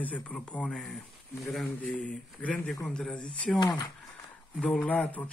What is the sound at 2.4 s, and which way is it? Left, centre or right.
Speech, left.